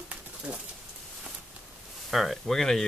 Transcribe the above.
Alright, we're going to